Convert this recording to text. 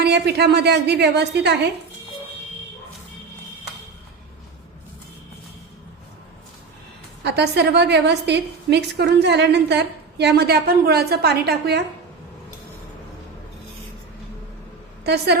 या पिठामध्ये अगदी व्यवस्थित आहे. आता सर्व व्यवस्थित मिक्स करून झाल्यानंतर यामध्ये आपण गुळाचं पाणी टाकूया. तर सर्व